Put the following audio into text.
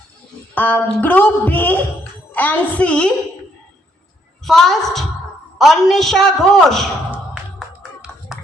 Group B and C, first Anwesha Ghosh.